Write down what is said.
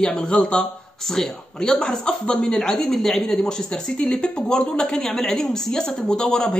يعمل غلطة صغيرة. رياض محرز أفضل من العديد من لاعبين نادي مانشستر سيتي اللي بيب غوارديولا كان يعمل عليهم سياسة المداورة.